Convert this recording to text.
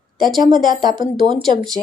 त्याच्यामध्ये आता आपण 2 चमचे.